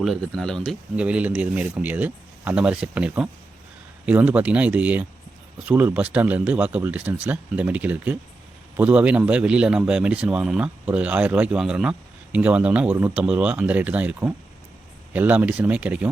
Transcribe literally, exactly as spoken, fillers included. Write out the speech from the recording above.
உள்ளே இருக்கிறதுனால வந்து இங்கே வெளியிலேருந்து எதுவுமே எடுக்க முடியாது. அந்த மாதிரி செட் பண்ணியிருக்கோம். இது வந்து பார்த்திங்கன்னா இது சூலூர் பஸ் ஸ்டாண்ட்லேருந்து வாக்கபிள் டிஸ்டன்ஸில் இந்த மெடிக்கல் இருக்குது. பொதுவாகவே நம்ம வெளியில் நம்ம மெடிசன் வாங்கினோம்னா ஒரு ஆயிரம் ரூபாய்க்கு வாங்குறோம்னா இங்கே வந்தோம்னா ஒரு நூற்றம்பது ரூபா அந்த ரேட்டு தான் இருக்கும். எல்லா மெடிசனுமே கிடைக்கும்.